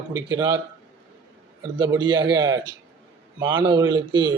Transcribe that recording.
கொடுக்கிறார். அடுத்தபடியாக மாணவர்களுக்கு.